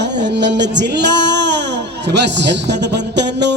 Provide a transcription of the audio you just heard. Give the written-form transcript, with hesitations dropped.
ನನ್ನ ಜಿಲ್ಲಾ. ಶಬಾಷ್. ಎಂತದ ಬಂತ.